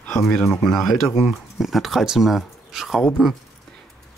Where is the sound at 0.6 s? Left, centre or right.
Centre.